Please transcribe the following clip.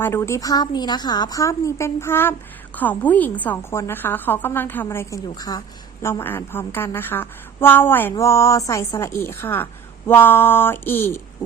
มาดูที่ภาพนี้นะคะ ภาพนี้เป็นภาพของผู้หญิงสองคนนะคะ เขากำลังทำอะไรกันอยู่คะ เรามาอ่านพร้อมกันนะคะ วาแหวนวอใส่สระอิค่ะ วออี